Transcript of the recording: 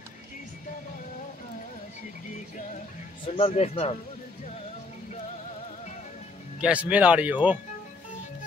Smell देखना। क्या smell आ रही हो?